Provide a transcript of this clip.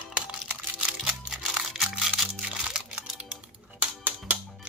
(no speech)